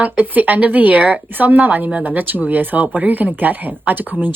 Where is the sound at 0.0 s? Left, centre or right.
Right.